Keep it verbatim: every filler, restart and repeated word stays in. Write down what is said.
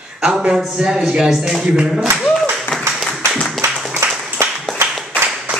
Outboard Savage, guys. Thank you very much.